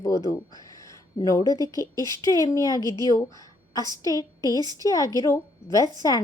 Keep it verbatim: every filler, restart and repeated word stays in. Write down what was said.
ಬೋದು. ನೋಡೋದಕ್ಕೆ ಎಷ್ಟು ಯಮ್ಮಿಯಾಗಿದೆಯೋ ಅಷ್ಟೇ ಟೇಸ್ಟಿ ಆಗಿರೋ ವೆಜ್ ಸ್ಯಾಂಡ್.